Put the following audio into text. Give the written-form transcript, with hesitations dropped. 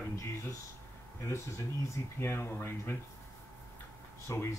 Jesus, and this is an easy piano arrangement. So easy.